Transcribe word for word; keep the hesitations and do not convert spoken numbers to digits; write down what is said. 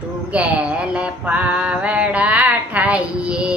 तू गैल पावड़ा ठाइए।